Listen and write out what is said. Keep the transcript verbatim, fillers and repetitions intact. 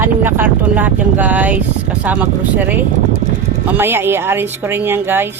Anim na karton lahat yan, guys. Kasama grocery. Mamaya i-arrange ko rin yan, guys.